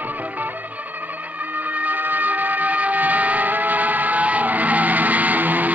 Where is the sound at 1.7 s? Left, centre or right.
Right.